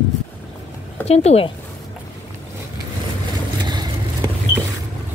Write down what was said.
Macam tu eh?